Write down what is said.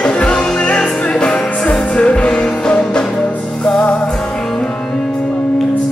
Little mystery sent to me from the sky.